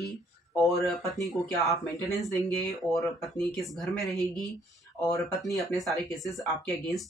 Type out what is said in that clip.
और पत्नी को क्या आप मेंटेनेंस देंगे और पत्नी किस घर में रहेगी और पत्नी अपने सारे केसेस आपके अगेंस्ट।